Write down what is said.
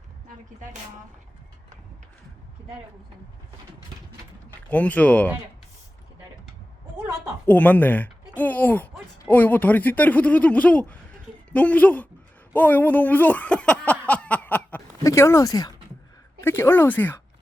나를 기다려. 기다려, 곰순. 곰수. 기다려. 기다려. 어, 올라왔다. 오, 맞네. 오, 오. 어, 여보, 다리 뒷다리 후들후들 무서워. 너무 무서워. 어, 여보, 너무 무서워. 백기 올라오세요. 백기 올라오세요.